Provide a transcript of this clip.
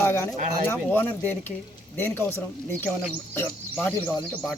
కానీ అన్న ఓనర్ దేనికి అవసరం, నీకేమైనా బాటిల్ కావాలంటే బాటిల్.